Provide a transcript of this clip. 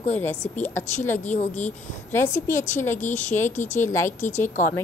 को रेसिपी अच्छी लगी होगी। रेसिपी अच्छी लगी शेयर कीजिए, लाइक कीजिए, कमेंट।